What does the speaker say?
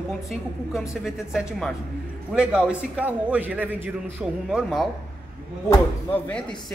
1.5 com câmbio CVT de 7 marchas. O legal, esse carro hoje ele é vendido no showroom normal por 96.